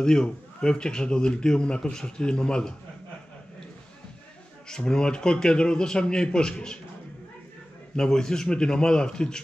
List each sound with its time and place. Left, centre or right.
0.0 s a man's voice: centre
4.6 s a man's voice: centre
7.9 s a man's voice: centre